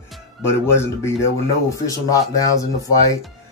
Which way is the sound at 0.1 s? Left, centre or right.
Centre.